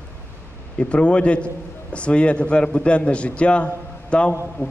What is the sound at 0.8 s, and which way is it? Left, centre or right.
A man's voice, centre.